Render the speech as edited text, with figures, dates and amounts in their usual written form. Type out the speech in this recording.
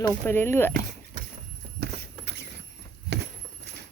ลงไปเรื่อยๆ